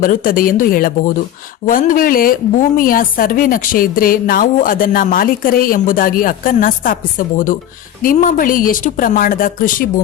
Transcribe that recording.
ಬರುತ್ತದೆ ಎಂದು ಹೇಳಬಹುದು. ಒಂದ್ ವೇಳೆ ಭೂಮಿಯ ಸರ್ವೆ ನಕ್ಷೆ ಇದ್ರೆ ನಾವು ಅದನ್ನ ಮಾಲೀಕರೇ ಎಂಬುದಾಗಿ ಹಕ್ಕನ್ನ ಸ್ಥಾಪಿಸಬಹುದು. ನಿಮ್ಮ ಬಳಿ ಎಷ್ಟು ಪ್ರಮಾಣದ ಕೃಷಿ ಭೂಮಿ.